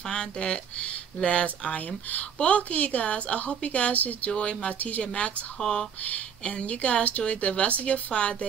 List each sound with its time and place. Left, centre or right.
0.0 s speech: centre; by 4.3 s left
4.3 s speech: left
5.6 s speech: centre
6.4 s speech: left